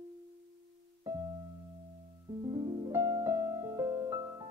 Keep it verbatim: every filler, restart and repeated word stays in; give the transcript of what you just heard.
(no speech)